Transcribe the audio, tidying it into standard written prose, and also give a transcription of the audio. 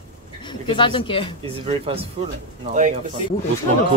Because I don't care. Is it very fast food? No. Like, yeah, fine.